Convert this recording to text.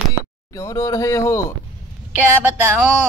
क्यों रो रहे हो? क्या बताऊं?